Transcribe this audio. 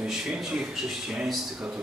Święci chrześcijańscy katolicy.